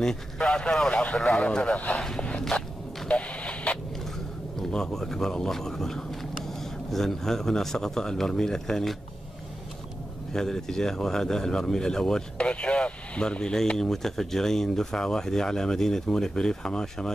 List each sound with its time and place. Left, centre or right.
0.4 s a man's voice: left
2.0 s speech: centre
3.1 s radio: left
4.7 s speech: centre
10.3 s speech: centre
12.4 s speech: left